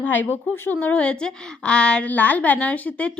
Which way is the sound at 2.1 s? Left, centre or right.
Left.